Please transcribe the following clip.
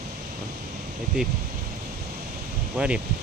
Đó, trái tim quá đẹp.